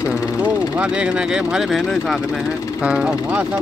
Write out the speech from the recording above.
तो वहाँ देखने गए, हमारे बहनों ही साथ में हैं। हाँ। और वहाँ सब।